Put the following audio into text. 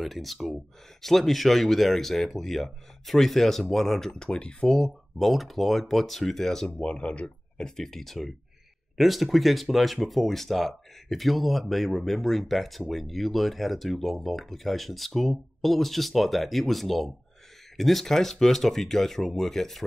Learnt in school. So let me show you with our example here. 3,124 multiplied by 2,152. Now just a quick explanation before we start. If you're like me, remembering back to when you learned how to do long multiplication at school, well, it was just like that. It was long. In this case, first off, you'd go through and work out